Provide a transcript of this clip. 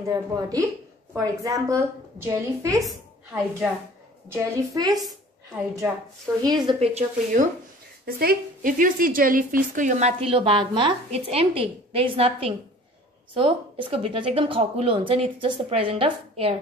Their body. For example, jellyfish, hydra. Jellyfish, hydra. So here is the picture for you. जस्तै if you see jellyfish को यो माथिल्लो भागमा it's empty, there is nothing. So यसको भित्र चाहिँ एकदम खकुलो हुन्छ नि, it's just the present of air.